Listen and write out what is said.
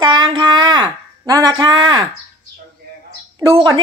กลางค่ะนั่นนะค่ะ ดูก่อน